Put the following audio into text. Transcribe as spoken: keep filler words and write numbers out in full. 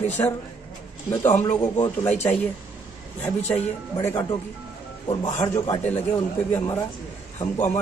परिसर में तो हम लोगों को तुलाई चाहिए, यह भी चाहिए बड़े कांटों की, और बाहर जो कांटे लगे उन पे भी हमारा हमको हमारा।